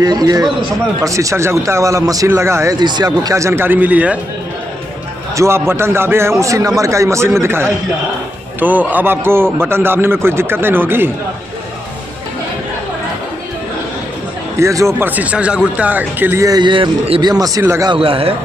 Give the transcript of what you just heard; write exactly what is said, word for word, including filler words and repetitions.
ये ये प्रशिक्षण जागरूकता वाला मशीन लगा है, तो इससे आपको क्या जानकारी मिली है? जो आप बटन दाबे हैं उसी नंबर का ये मशीन में दिखाया है, तो अब आपको बटन दाबने में कोई दिक्कत नहीं होगी। ये जो प्रशिक्षण जागरूकता के लिए ये E V M machine लगा हुआ है।